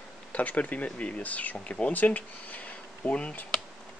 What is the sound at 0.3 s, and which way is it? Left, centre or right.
Speech, left.